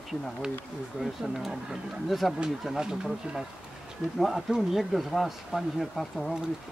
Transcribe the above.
Začína hojiť už do jesenného obdobia. Nezabudnite na to, prosím vás. No a tu niekto z vás, pán inžinier pastor, hovorí,